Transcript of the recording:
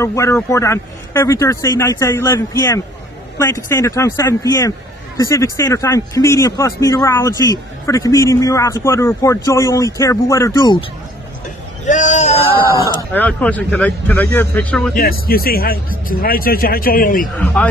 Weather Report on every Thursday nights at 11 p.m. Atlantic Standard Time, 7 p.m. Pacific Standard Time, Comedian Plus Meteorology for the Comedian Meteorologic Weather Report, Joy Only Caribou Weather Dude. Yeah! I got a question. Can I get a picture with you? Yes, you say hi, hi, Joy Only. Hi.